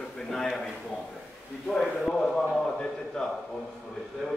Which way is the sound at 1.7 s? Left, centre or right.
Centre.